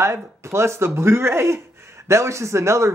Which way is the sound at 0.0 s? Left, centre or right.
Right.